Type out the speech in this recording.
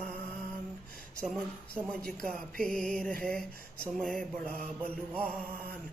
समझ समझ का फेर है, समय बड़ा बलवान.